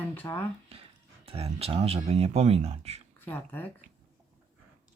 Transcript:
Tęcza. Tęcza, żeby nie pominąć. Kwiatek.